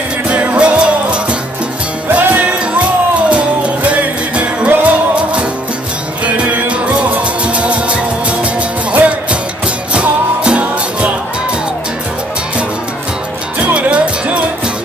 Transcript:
Baby, roll. Let it roll, baby, roll. Let it roll. Hey, all night long. Do it, Eric, do it.